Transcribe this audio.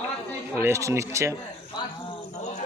Rest নিচ্ছে।